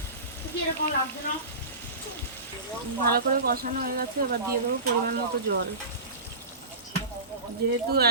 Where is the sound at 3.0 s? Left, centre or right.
Right.